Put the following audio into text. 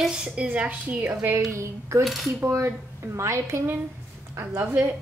This is actually a very good keyboard in my opinion. I love it.